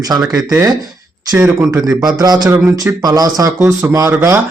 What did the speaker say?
నిమిషాలకైతే చేరుకుంటుంది. భద్రాచలం నుంచి పలాసకు సుమారుగా